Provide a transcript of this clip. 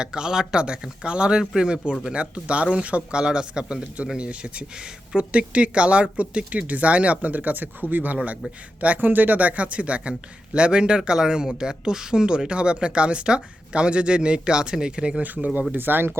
কালারটা দেখেন, কালারের প্রেমে পড়বেন, এত দারুণ সব কালার আজকে আপনাদের জন্য নিয়ে এসেছি। প্রত্যেকটি কালার, প্রত্যেকটি ডিজাইনে আপনাদের কাছে খুবই ভালো লাগবে। তো এখন যেটা দেখাচ্ছি দেখেন, ল্যাভেন্ডার কালারের মধ্যে এত সুন্দর। এটা হবে আপনার কামিজটা, কামিজের যে নেকটা আছে এখানে এখানে সুন্দরভাবে ডিজাইন।